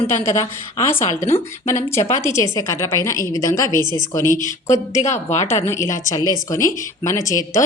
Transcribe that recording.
ఉంటాం కదా, ఆ సాల్ట్ను మనం చపాతీ చేసే కర్ర పైన ఈ విధంగా వేసేసుకొని కొద్దిగా వాటర్ను ఇలా చల్లేసుకొని మన చేత్తో.